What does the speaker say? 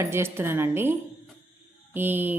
Cut చేస్తున్నానండి. ఈ